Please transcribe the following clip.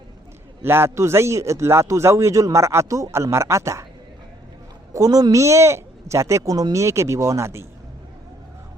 লা তুজাউইজুল মারআতু আল মারআতা, কোনো মেয়ে যাতে কোনো মেয়েকে বিবাহ না দেয়।